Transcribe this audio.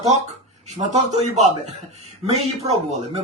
Шматок тої баби. Ми її пробували. Ми